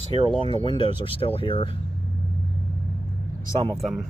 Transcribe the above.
Here along the windows are still here. Some of them.